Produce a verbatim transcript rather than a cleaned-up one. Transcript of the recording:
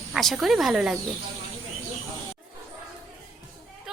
আশা করি ভালো লাগবে।